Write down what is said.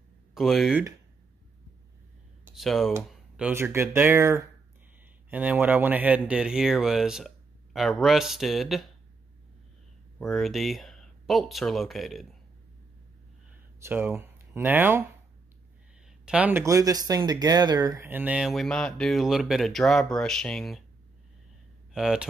Glued. So those are good there. And then what I went ahead and did here was I rusted where the bolts are located. So now, time to glue this thing together, and then we might do a little bit of dry brushing to